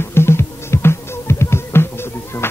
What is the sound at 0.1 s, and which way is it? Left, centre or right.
Music, left.